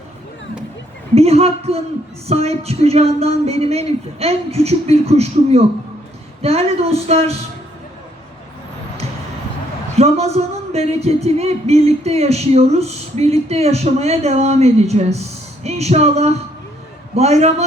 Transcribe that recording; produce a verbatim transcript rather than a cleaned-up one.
Bir hakkın sahip çıkacağından benim en, en küçük bir kuşkum yok. Değerli dostlar, Ramazan'ın bereketini birlikte yaşıyoruz, birlikte yaşamaya devam edeceğiz. İnşallah bayrama